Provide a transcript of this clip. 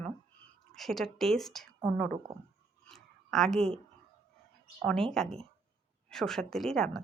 সেটার টেস্ট অন্যরকম। আগে, অনেক আগে সর্ষের তেলেই রান্না।